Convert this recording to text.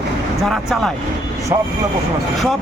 যারা চালায় সবগুলো প্রশ্ন আছে। সব।